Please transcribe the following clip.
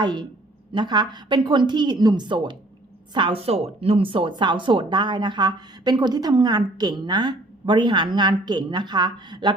นะคะ เป็นคนที่หนุ่มโสด สาวโสด หนุ่มโสด สาวโสดได้นะคะ เป็นคนที่ทำงานเก่งนะ บริหารงานเก่งนะคะแล้ว